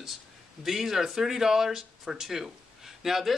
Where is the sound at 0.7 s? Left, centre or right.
Centre.